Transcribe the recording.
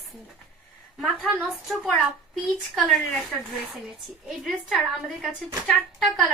মাথা নষ্ট করা পিচ কালারের একটা ড্রেস এনেছি। এই ড্রেসটার আমাদের কাছে চারটা কালার।